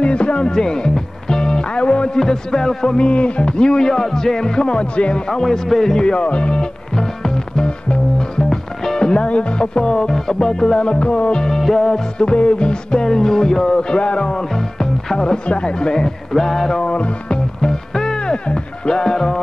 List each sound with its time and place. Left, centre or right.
0.0 s music: left
2.1 s music: centre
3.0 s speech: left
5.3 s music: centre
8.5 s speech: centre
11.6 s music: centre
12.2 s speech: left
13.0 s music: centre
13.7 s speech: left
14.5 s speech: centre
16.8 s music: left